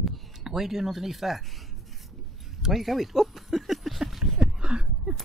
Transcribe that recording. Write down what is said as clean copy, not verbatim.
What are you doing underneath there? Where are you going? Up!